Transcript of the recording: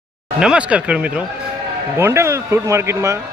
નમસ્કાર ખેડૂત મિત્રો, ગોંડલ ફ્રૂટ માર્કેટમાં.